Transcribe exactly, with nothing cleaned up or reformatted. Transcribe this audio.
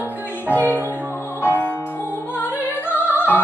く生きろよ。止まるな。